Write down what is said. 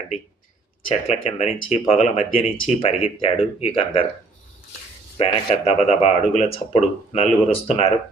చెట్ల కింద నుంచి పొదల మధ్య నుంచి పరిగెత్తాడు యుగంధర్. వెనక దబదబ అడుగుల చప్పుడు. నలుగురు వస్తున్నారు.